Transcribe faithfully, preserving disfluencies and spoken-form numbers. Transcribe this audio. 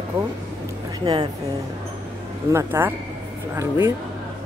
احنا في المطار في الأروي.